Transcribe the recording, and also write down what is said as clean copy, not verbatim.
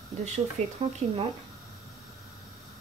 De chauffer tranquillement.